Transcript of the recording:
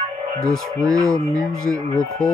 This real music record.